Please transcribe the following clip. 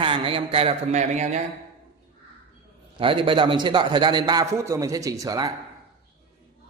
Hàng anh em cài đặt phần mềm anh em nhé. Đấy, thì bây giờ mình sẽ đợi thời gian đến 3 phút rồi mình sẽ chỉnh sửa lại.